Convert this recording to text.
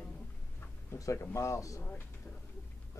Looks like a mouse.